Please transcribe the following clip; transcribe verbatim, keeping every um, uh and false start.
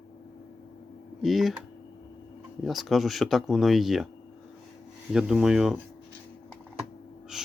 І я скажу, що так воно і є. Я думаю,